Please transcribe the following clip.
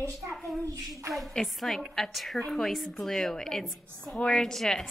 It's like a turquoise blue. It's gorgeous.